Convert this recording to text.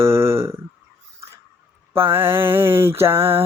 ไปจา